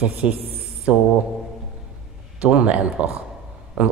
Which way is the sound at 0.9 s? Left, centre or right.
Right.